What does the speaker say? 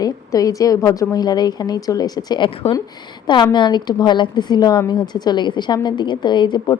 তো এই যে ওই ভদ্রমহিলারা এখানেই চলে এসেছে এখন। তো আমার একটু ভয় লাগতেছিল, আমি হচ্ছে চলে গেছি সামনের দিকে। তো এই যে।